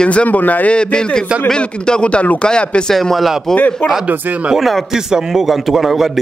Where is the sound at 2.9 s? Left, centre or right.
Centre.